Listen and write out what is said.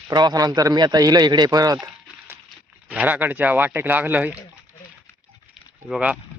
प्रवासानंतर मी आता इलो इकडे परत घराकडच्या वाटेक लागलोय. हे बघा.